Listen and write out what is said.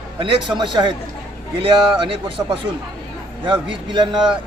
अनेक समस्या आहेत. गेल्या अनेक वर्षापासून ह्या वीज बिलांना.